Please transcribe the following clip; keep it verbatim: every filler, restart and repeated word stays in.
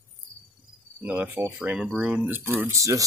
Another full frame of brood. This brood's just